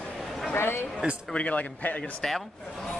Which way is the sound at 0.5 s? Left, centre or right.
Left.